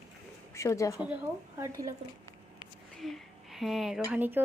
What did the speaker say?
সোজা হও। সোজা হও, হাত ঢিলা করো। হ্যাঁ, রোহানিকেও।